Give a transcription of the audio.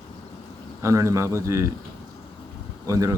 하나님 아버지, 오늘은.